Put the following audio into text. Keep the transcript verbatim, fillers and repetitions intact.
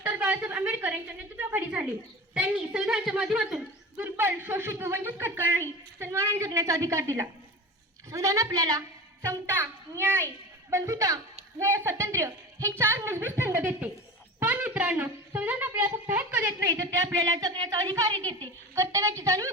बाबासाहेब आंबेडकर यांच्या नेतृत्वाखाली झाले. त्यांनी संविधानाच्या माध्यमातून दुर्बल, शोषित व वंचित घटकांनाही सन्मानाने जगण्याचा अधिकार दिला. संविधान आपल्याला समता, न्याय, बंधुता व स्वातंत्र्य हे चार मजबूत स्तंभ देते. पण मित्रांनो, संविधान आपल्याला फक्त हक्क देत नाही, तर ते आपल्याला जगण्याचा अधिकारही देते, कर्तव्याची जाणीव.